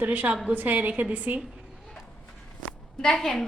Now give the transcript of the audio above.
সব গুছায় রেখে দিছি। দেখেন।